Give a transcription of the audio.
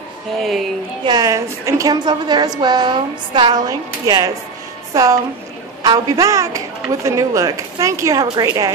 Hey. Yes, and Kim's over there as well, styling. Yes. So I'll be back with a new look. Thank you. Have a great day.